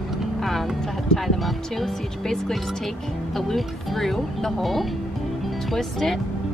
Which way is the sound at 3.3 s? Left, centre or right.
Centre.